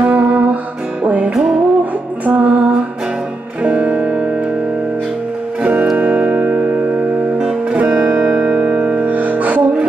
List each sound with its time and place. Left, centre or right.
0.0 s music: right
1.3 s music: centre
2.3 s female singing: right
3.6 s music: right
5.6 s music: right
7.7 s music: right